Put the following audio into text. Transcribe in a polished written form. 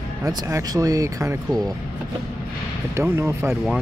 That's actually kind of cool. I don't know if I'd want